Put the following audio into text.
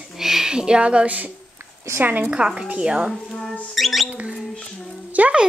Iago Shannon Cockatiel. Yeah,